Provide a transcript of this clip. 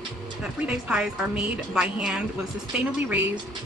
That Freebakes pies are made by hand with sustainably raised